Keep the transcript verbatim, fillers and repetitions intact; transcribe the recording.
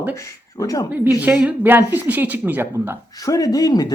Hocam bir şey, yani hiçbir şey çıkmayacak bundan. Şöyle değil midir?